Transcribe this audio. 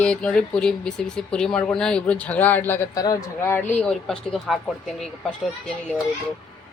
ಐತೆ ನೋಡ್ರಿ ಪುರಿ, ಬಿಸಿ ಬಿಸಿ ಪುರಿ ಮಾಡ್ಕೊಂಡು ಇಬ್ರು ಜಗಳ ಆಡ್ಲಾಕತ್ತಾರ. ಅವ್ರು ಜಗಳ ಆಡ್ಲಿ. ಈಗ ಅವ್ರಿಗೆ ಫಸ್ಟ್ ಇದು ಹಾಕಿ ಕೊಡ್ತೀನಿ ರೀ. ಈಗ ಫಸ್ಟ್ ಅವ್ರು ತಿನ್ಲಿ ಅವರಿಬ್ರು.